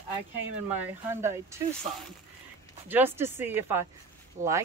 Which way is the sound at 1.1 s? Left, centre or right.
Centre.